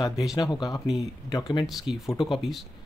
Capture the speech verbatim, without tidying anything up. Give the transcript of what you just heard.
साथ भेजना होगा अपनी डॉक्यूमेंट्स की फ़ोटो कॉपीज़।